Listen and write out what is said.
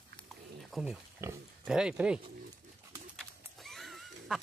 Já comeu. Peraí, peraí.